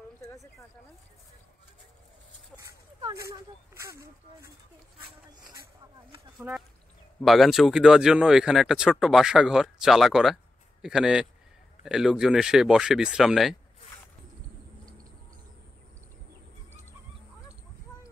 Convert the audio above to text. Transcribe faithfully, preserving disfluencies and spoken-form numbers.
বাগান চৌকি দেওয়ার জন্য এখানে একটা ছোট্ট বাসা ঘর চালা করা, এখানে লোকজন এসে বসে বিশ্রাম নেয়।